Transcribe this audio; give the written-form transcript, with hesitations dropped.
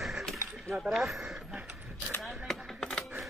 Ano, tara.